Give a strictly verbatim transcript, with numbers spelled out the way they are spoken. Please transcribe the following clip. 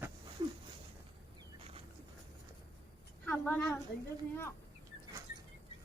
หับบ่เนาะ เอ้ยพี่น้อง